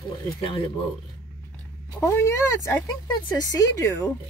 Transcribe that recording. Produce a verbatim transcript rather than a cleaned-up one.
What is kind of a boat? Oh yeah, it's, I think that's a Sea-Doo.